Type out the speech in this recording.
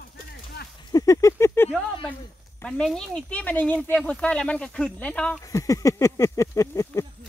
โย มันแม่ญิงนี่ติ มันได้ยินเสียงผู้ชายแล้วมันก็ขึ้นแล้วเนาะ